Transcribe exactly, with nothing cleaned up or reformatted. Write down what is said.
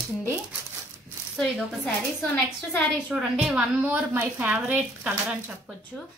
వచ్చింది. సో ఇది ఒక శారీ. సో నెక్స్ట్ శారీ చూడండి, one more my favourite colour అని చెప్పొచ్చు.